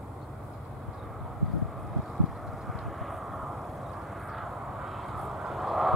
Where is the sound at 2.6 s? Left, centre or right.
Centre.